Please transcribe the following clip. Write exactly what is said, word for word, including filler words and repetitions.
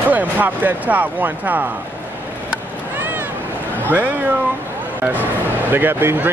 Go ahead and pop that top one time. Bam! They got these drinks.